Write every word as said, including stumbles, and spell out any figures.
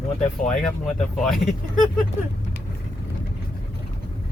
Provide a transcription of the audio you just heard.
มัวแต่ฝอยครับ มัวแต่ฝอย